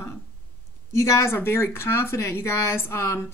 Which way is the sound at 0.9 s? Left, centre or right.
Left.